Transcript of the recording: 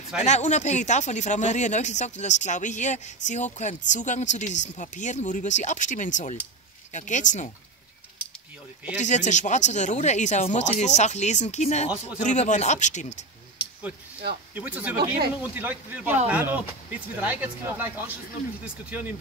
Nein, unabhängig davon, die Frau Maria Neuchel sagt, und das glaube ich ihr, sie hat keinen Zugang zu diesen Papieren, worüber sie abstimmen soll. Ja, geht's noch? Ob das jetzt ein schwarz oder roter ist, aber man muss diese Sache lesen können, worüber man abstimmt. Gut. Ja. Ich wollte es übergeben und die Leute, die warten auch noch. Jetzt mit reingeht's, können wir vielleicht anschließend noch ein bisschen diskutieren.